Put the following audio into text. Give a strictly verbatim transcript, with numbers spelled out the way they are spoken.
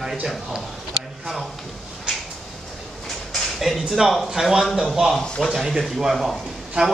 来讲哈，来你看哦，哎，你知道台湾的话，我讲一个题外话，台湾。